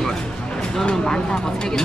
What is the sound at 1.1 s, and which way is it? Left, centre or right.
Speech, left.